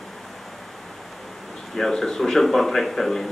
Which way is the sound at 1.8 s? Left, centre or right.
Centre.